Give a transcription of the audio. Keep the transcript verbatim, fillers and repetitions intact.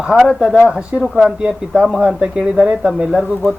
ಭಾರತದ ಹಸಿರು ಕ್ರಾಂತಿಯ ಪಿತಾಮಹ ಅಂತ ಕೇಳಿದರೆ ತಮ್ಮೆಲ್ಲರಿಗೂ ಗೊತ್ತು.